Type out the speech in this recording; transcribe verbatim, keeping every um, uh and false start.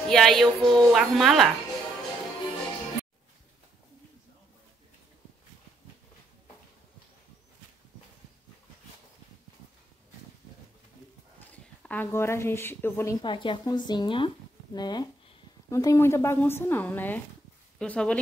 E aí eu vou arrumar lá. Agora, gente, eu vou limpar aqui a cozinha, né? Não tem muita bagunça não, né? Eu só vou